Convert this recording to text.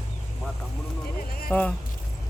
మా తమ్ముడు.